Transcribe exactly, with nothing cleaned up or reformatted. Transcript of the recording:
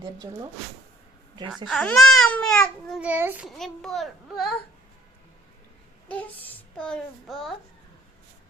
ঈদের জন্য ড্রেসের না, আমি এক ড্রেস নিয়ে পরবো, ড্রেস পরবো।